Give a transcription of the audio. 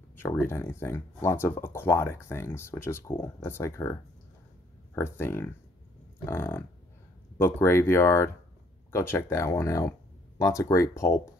She'll read anything. Lots of aquatic things, which is cool. That's like her theme. Book Graveyard. Go check that one out. Lots of great pulp.